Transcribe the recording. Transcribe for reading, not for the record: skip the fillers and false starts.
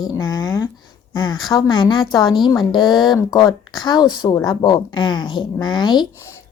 นะเข้ามาหน้าจอนี้เหมือนเดิม กดเข้าสู่ระบบเห็นไหม